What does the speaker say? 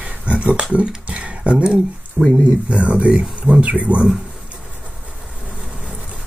That looks good. And then we need now the 131.